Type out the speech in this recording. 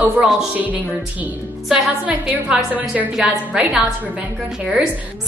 Overall shaving routine. So I have some of my favorite products I want to share with you guys right now to prevent ingrown hairs.